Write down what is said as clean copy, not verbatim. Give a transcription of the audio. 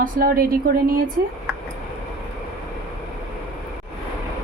মশলাও রেডি করে নিয়েছি।